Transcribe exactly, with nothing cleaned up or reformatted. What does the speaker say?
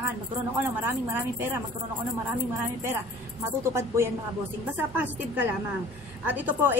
Magkaroon ako ng maraming maraming pera, magkaroon ako ng maraming maraming pera. Matutupad po yan mga bossing. Basta positive ka lamang. At ito po,